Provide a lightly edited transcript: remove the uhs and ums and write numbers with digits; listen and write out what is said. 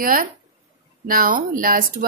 Here. Now last one.